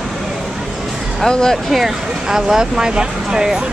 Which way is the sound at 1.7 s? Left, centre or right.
Centre.